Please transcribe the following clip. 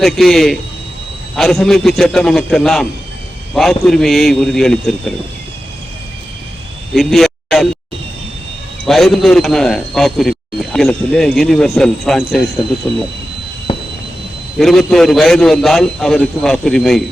இன்றைக்கு அரசமைப்பு சட்டம் நமக்கெல்லாம் வாக்குரிமையை உறுதியளித்திருக்கிறது. இந்தியாவில் வயதுந்தோருக்கான வாக்குரிமை, ஆங்கிலத்திலே யூனிவர்சல் பிரான்சைஸ் என்று சொல்வார். 21 வயது வந்தால் அவருக்கு வாக்குரிமை.